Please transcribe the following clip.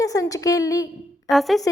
ಸಂಚಿಕೆಯಲ್ಲಿ ಆಸೆ.